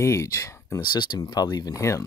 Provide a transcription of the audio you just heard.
Age in the system, probably even him.